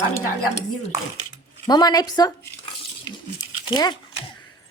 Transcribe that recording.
મમ્માને આપશો? હે?